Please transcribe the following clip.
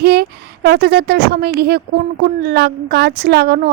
রথযাত্রার সময় গৃহে কোন কোন গাছ লাগানো।